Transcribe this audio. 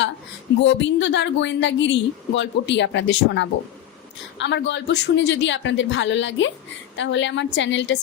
গোবিন্দদার গোয়েন্দাগিরি গল্পটি আপনাদের শোনাবো। আমার গল্প শুনে যদি আপনাদের ভালো লাগে তাহলে আমার চ্যানেলটা